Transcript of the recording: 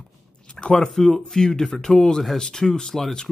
Quite a few different tools. It has two slotted